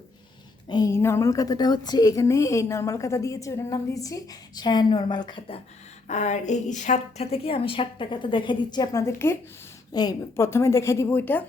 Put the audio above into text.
এই নর্মাল খাতাটা হচ্ছে এখানে এই নর্মাল খাতা দিয়েছি, ওটার নাম দিয়েছি সায়ান নর্মাল খাতা। আর এই 7টা থেকে আমি 7টা খাতা দেখাই দিচ্ছি আপনাদেরকে। এই প্রথমে দেখাই দিব এটা।